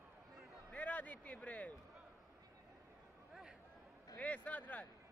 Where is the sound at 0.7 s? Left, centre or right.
Left.